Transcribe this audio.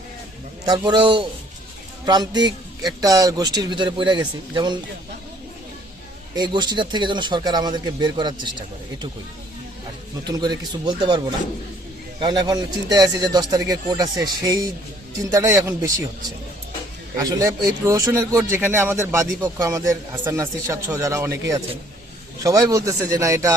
তারপরেও প্রান্তিক একটা গোষ্ঠীর ভিতরে পড়ে গেছি, যেমন এই গোষ্ঠীটার থেকে যেন সরকার আমাদেরকে বের করার চেষ্টা করে, এটুকুই। আর নতুন করে কিছু বলতে পারবো না, কারণ এখন চিন্তায় আছি যে 10 তারিখে কোর্ট আছে, সেই চিন্তাটাই এখন বেশি হচ্ছে। আসলে এই প্রশাসনের কোর্ট, যেখানে আমাদের বাদী পক্ষ, আমাদের হাসান নাসির সাহেব সহ যারা অনেকেই আছেন, সবাই বলতেছে যে না, এটা।